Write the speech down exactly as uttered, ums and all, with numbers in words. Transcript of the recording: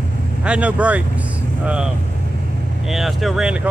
I had no brakes, uh, and I still ran the car.